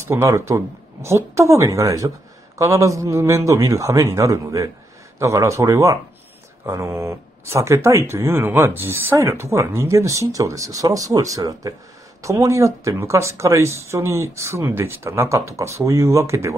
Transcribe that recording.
となると、ほっとくわけにいかないでしょ。必ず面倒見る羽目になるので、だからそれは、避けたいというのが実際のところは人間の心情ですよ。そりゃそうですよ。だって、共にだって昔から一緒に住んできた仲とかそういうわけでは